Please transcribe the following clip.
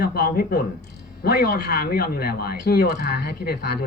จะฟ้องพี่ปุ่น ว่าโยธาไม่ยอมดูแลไว พี่โยธาให้พี่ไฟฟ้าดู